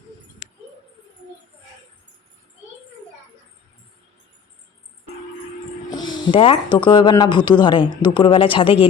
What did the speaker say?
দেখ তোকেও এবার না ভুতু ধরে, দুপুরবেলায় ছাদে গেলি।